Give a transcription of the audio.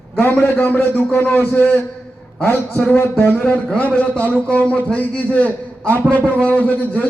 ગામડે ગામડે દુકાનો હશે. હાલ શરૂઆત ધાનેરા ઘણા બધા તાલુકાઓમાં થઈ ગઈ છે. આપણો પણ વારો છે કે જે.